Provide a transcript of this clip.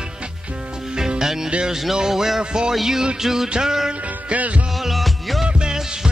And there's nowhere for you to turn, 'cause all of your best